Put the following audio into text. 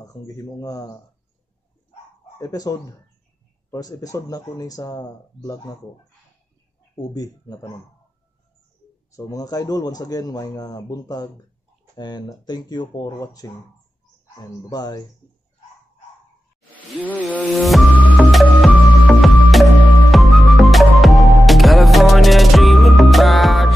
Akong gihimo nga episode, first episode nako ni sa vlog nako, ubi nga tanom. So mga ka-idol, once again, maayong buntag and thank you for watching and bye-bye. You. California dreaming about.